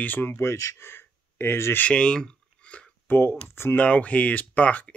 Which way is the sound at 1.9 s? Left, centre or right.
Centre.